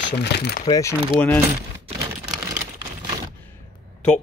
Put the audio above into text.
Some compression going in. Top.